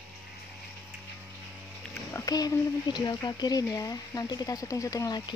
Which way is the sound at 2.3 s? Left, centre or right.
Left.